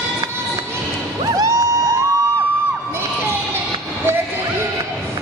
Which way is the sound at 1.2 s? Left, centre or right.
Right.